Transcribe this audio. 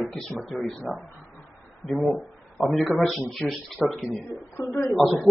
行ってしまってるわけですな。でも、アメリカが進駐してきたときに、あそこ。